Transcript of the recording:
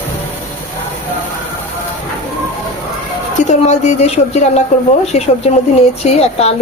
চিতল মাছ দিয়ে যে সবজি রান্না করব সেই সবজির মধ্যে নিয়েছি একটা আলু।